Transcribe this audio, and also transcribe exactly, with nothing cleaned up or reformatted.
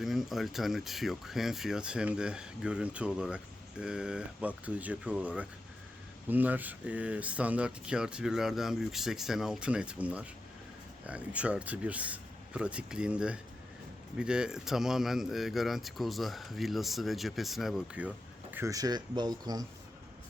Alternatifi yok. Hem fiyat hem de görüntü olarak, e, baktığı cephe olarak. Bunlar e, standart iki artı birlerden büyük, seksen altı net bunlar. Yani üç artı bir pratikliğinde. Bir de tamamen e, Garanti Koza villası ve cephesine bakıyor. Köşe balkon.